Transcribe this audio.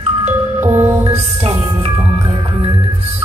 All steady with bongo grooves.